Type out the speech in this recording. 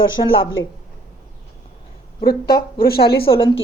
दर्शन लाभले. वृत्त वृषाली सोलंकी.